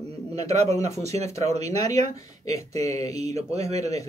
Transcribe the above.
Una entrada para una función extraordinaria, y lo podés ver desde